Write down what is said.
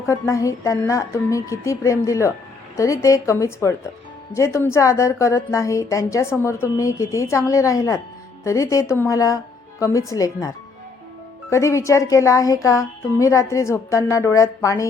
ओळखत नाही त्यांना तुम्ही किती प्रेम दिलं तरी ते कमीच पडतं. जे तुमचा आदर करत नाही त्यांच्यासमोर तुम्ही कितीही चांगले राहिलात तरी ते तुम्हाला कमीच लेखणार. कधी विचार केला आहे का, तुम्ही रात्री झोपताना डोळ्यात पाणी